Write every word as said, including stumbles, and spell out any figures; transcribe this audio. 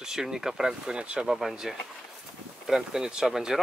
Silnika prędko nie trzeba będzie prędko nie trzeba będzie.